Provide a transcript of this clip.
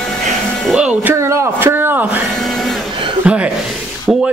Whoa, turn it off, turn it off. All right, we'll wipe.